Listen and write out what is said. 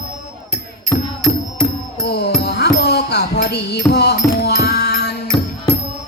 โอ้ฮะโอก็พอดีพอมวน